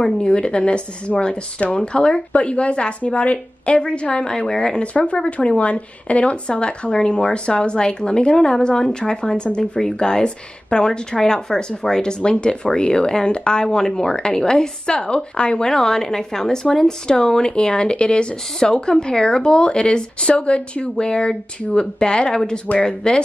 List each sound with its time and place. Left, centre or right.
0.3 s speech: left
4.9 s speech: left
15.7 s speech: centre